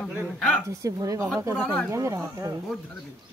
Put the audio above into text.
जैसे भोले बाबा के घटैया में रहत है।